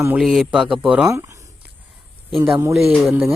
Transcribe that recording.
மூலிகை பார்க்க போகிறோம். இந்த மூலிகை வந்துங்க.